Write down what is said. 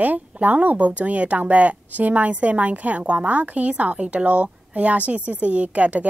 လောင်းလုံဘုတ်ကျွန်းရဲ့တောင်ဘက် ရင်မိုင်10မိုင်ခန့်အကွာမှာ ခရီးဆောင်အိတ်တလုံး အရာရှိစစ်စစ်ရေးကတ်တက